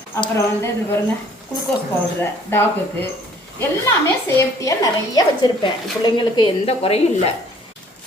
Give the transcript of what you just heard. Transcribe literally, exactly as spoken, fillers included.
அப்புறம் வந்து இந்த பாருங்க, குளுக்கோஸ் பவுடரு டாக்குக்கு. எல்லாமே சேஃப்டியாக நிறைய வச்சுருப்பேன். பிள்ளைங்களுக்கு எந்த குறையும் இல்லை.